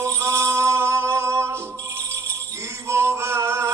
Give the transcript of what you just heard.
И во